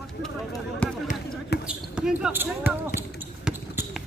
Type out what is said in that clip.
Hands up, hands up.